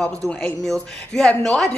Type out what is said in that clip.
I was doing 8 meals. If you have no idea